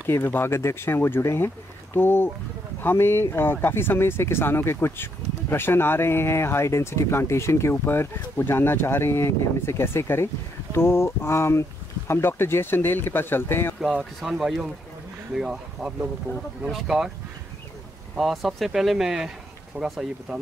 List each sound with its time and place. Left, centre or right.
0.0 s speech: left
14.2 s speech: centre
18.1 s speech: centre